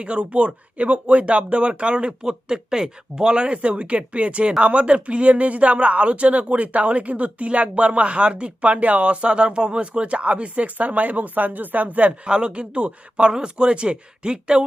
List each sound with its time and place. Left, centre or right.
0.0 s speech: right
12.2 s speech: right